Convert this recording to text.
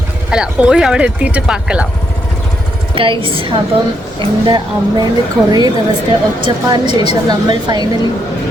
അല്ല, പോയി അവിടെ എത്തിയിട്ട് പാക്കലാം ഗൈസ്. അപ്പം എന്റെ അമ്മേന്റെ കുറേ ദിവസത്തെ ഒച്ചപ്പാടിന് ശേഷം നമ്മൾ ഫൈനലി